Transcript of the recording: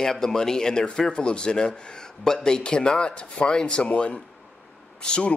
Have the money and they're fearful of zina, but they cannot find someone suitable.